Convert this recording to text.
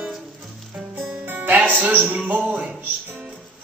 Peças de bois.